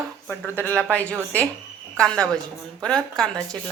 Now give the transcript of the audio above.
पण रुद्राला पाहिजे होते कांदा भजी, म्हणून परत कांदा चिरला.